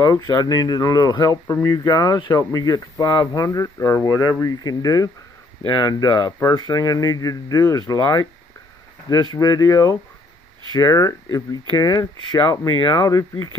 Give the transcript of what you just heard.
Folks, I needed a little help from you guys. Help me get to 500 or whatever you can do. And first thing I need you to do is like this video, share it if you can, shout me out if you